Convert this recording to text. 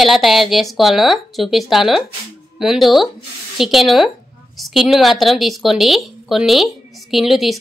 ఎలా తయారు చేసుకోవాలో చూపిస్తాను. ముందు చికెను స్కిన్ మాత్రం తీసుకోండి. కొన్ని స్కిన్లు.